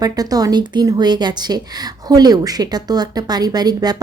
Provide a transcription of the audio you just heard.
ব্যাপারটা তো অনেক দিন হয়ে গেছে, হলেও সেটা তো একটা পারিবারিক ব্যাপার।